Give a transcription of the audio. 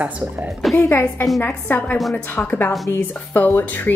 With it. Okay, guys, and next up I want to talk about these faux tree